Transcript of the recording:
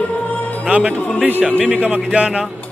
Na ametufundisha mimi kama kijana.